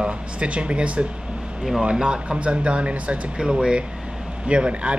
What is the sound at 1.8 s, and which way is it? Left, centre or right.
Speech, right.